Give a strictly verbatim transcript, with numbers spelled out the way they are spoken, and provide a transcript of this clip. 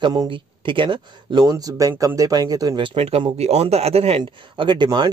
कम होंगी, ठीक है ना। लोन्स बैंक कम दे पाएंगे तो इन्वेस्टमेंट कम होगी। On the other hand अगर डिमांड।